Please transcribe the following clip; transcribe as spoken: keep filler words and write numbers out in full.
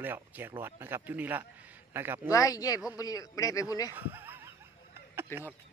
แล้วแขกหลอดนะครับอยู่นี่ละนะครับ ไว้เย่ผมบ่ได้บ่ได้ไปพุ่นเนี่ยเป็นฮอด